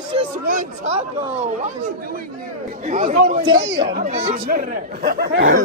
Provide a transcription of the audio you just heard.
It's just one taco. Why are you doing this? Damn, bitch.